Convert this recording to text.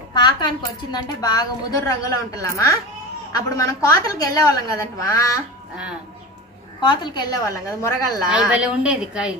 పాకానికి వచ్చిందంటే బాగా ముదురు రంగులో ఉంటుందమ్మా. అప్పుడు మనం కోతలకు వెళ్ళే వాళ్ళం కదంటమా, కోతలకు వెళ్ళే వాళ్ళం కదా మురగల్లా. భలే ఉండేది కాయలు.